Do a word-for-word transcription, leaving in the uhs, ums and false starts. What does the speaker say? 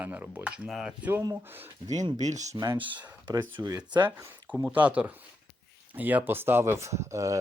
Робочий. На цьому він більш-менш працює. Це комутатор я поставив.